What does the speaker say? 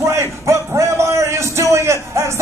But Brammeier is doing it as